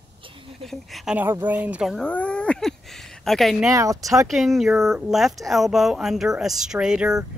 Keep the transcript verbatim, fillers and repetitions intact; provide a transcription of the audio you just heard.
I know her brain's going. Okay, now tuck in your left elbow under a straighter.